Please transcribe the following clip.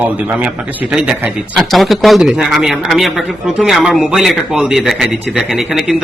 Call দিবে, আমি আপনাকে সেটাই দেখাই দিচ্ছি। আচ্ছা, আমাকে কল দিবে? হ্যাঁ, আমি আপনাকে প্রথমে আমার মোবাইলে একটা কল দিয়ে দেখাই দিচ্ছি। দেখেন, এখানে কিন্তু।